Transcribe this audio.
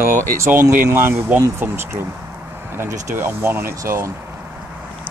So it's only in line with one thumb screw, and then just do it on one on its own.